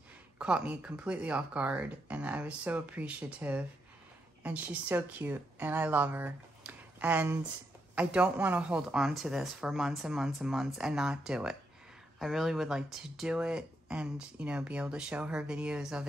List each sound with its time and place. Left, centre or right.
0.4 s speech: centre